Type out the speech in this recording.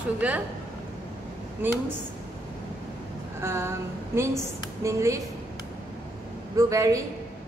Sugar, mince, mint leaf, blueberry.